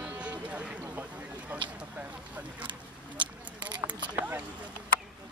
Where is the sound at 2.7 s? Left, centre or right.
Right.